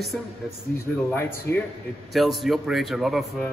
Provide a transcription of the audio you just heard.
System, that's these little lights here. It tells the operator a lot of